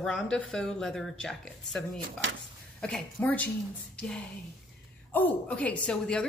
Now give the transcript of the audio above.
Rhonda faux leather jacket, 78 bucks. Okay, more jeans, yay. Oh, okay, so the other